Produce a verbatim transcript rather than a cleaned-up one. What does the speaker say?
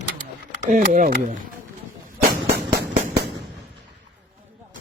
အဲလို့အဲ့ဒါကိုပြော။